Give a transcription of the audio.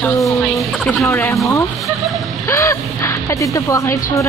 To Remo. At ito po ang itsura.